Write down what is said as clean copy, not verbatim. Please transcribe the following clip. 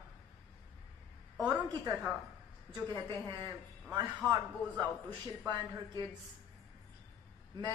औरों की तरह जो कहते हैं, "My heart goes out to Shilpa and her kids." मैं।